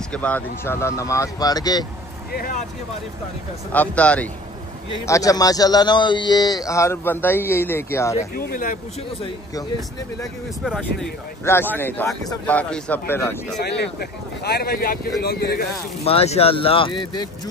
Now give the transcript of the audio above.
इसके बाद इंशाल्लाह नमाज पढ़ के ये है आज की हमारी इफ्तारी। अफ्तारी। अच्छा माशाल्लाह ना, ये हर बंदा ही यही लेके आ रहा है। क्यों मिला है पूछे तो सही। क्यों? ये इसलिए मिला कि इस पे रश नहीं था। रश नहीं था, बाकी सब पे रश था। माशाल्लाह।